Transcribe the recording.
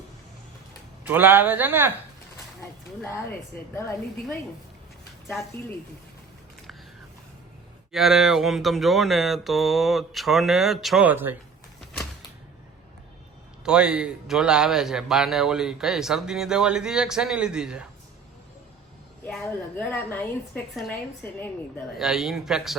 ચોલા આવે છે ને? આ ઝોલા આવે છે, દવા લીધી હોય ને, ચા પી લીધી. ત્યારે ઓમ તમે જોવો ને તો 6:06 થઈ તોય ઝોલા આવે છે. બાને ઓલી કઈ શરદીની દવા લીધી છે કે શેની લીધી છે? એ આ ઓલા ગળામાં ઇન્ફેક્શન આવ્યું છે ને એની દવા. આ ઇન્ફેક્શન.